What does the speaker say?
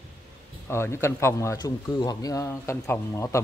Ở những căn phòng chung cư hoặc những căn phòng nó tầm.